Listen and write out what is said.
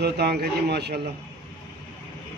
आंख है जी माशाल्लाह।